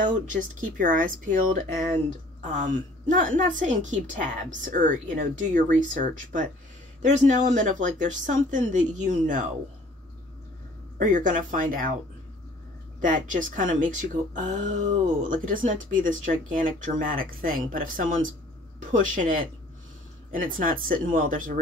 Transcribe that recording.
Just keep your eyes peeled and not saying keep tabs or, you know, do your research, but there's an element of like there's something that you know or you're going to find out that just kind of makes you go, oh, like it doesn't have to be this gigantic dramatic thing, but if someone's pushing it and it's not sitting well, there's a